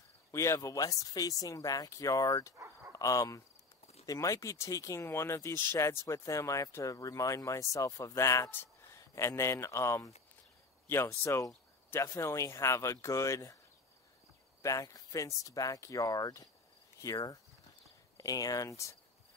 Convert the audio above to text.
We have a west-facing backyard. They might be taking one of these sheds with them. I have to remind myself of that. And then, so definitely have a good fenced backyard here. And